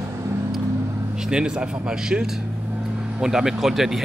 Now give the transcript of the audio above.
Ich nenne es einfach mal Schild. Und damit konnte er die